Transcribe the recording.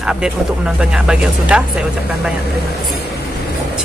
Update untuk menontonnya. Bagi yang sudah, saya ucapkan banyak terima kasih.